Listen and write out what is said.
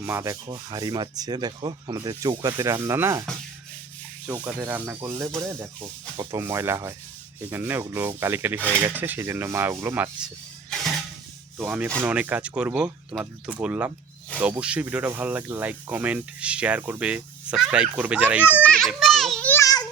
মা দেখো হাঁড়ি মারছে, দেখো আমাদের চৌকাতে রান্না না, চৌকাতে রান্না করলে পরে দেখো কত ময়লা হয়, সেই জন্যে ওগুলো কালি কালি হয়ে গেছে, সেই জন্য মা ওগুলো মারছে। তো আমি এখন অনেক কাজ করব, তোমাদের তো বললাম। তো অবশ্যই ভিডিওটা ভালো লাগলে like, comment, share করবে, সাবস্ক্রাইব করবে যারা ইউটিউব থেকে দেখছো।